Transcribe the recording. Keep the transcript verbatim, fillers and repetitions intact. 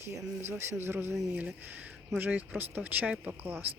Не зовсім зрозумілі. Може, їх просто в чай покласти.